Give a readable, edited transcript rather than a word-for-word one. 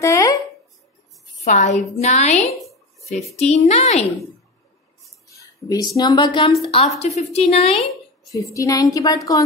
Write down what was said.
है? 5 9 59. Which number comes after 59? 59 के बाद कौन